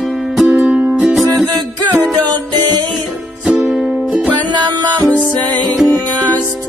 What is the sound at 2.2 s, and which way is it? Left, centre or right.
Music, right.